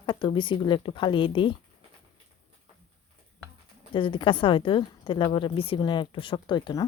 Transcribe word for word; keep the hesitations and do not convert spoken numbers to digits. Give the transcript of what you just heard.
তো বিচিগুলো একটু ফালিয়ে দিই। এটা যদি কাঁচা হইতো তাহলে আবার বিচিগুলো একটু শক্ত হইতো না।